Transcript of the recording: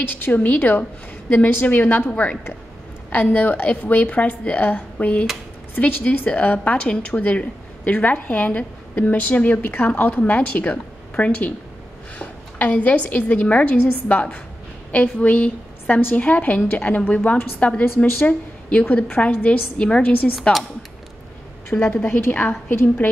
To middle, the machine will not work. And if we press we switch this button to the right hand, the machine will become automatic printing. And this is the emergency stop. If something happened and we want to stop this machine, you could press this emergency stop to let the heating plate.